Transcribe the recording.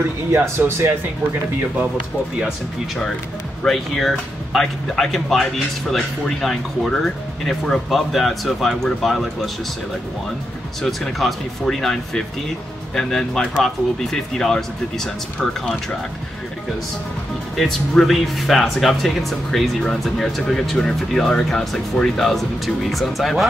Yeah, so say I think we're gonna be above, let's pull up the S&P chart right here. I can buy these for like 49 quarter, and if we're above that, so if I were to buy like, let's just say like one, so it's gonna cost me $49.50, and then my profit will be $50.50 per contract, because it's really fast. Like I've taken some crazy runs in here. I took like a $250 account, it's like 40,000 in 2 weeks on time. Wow.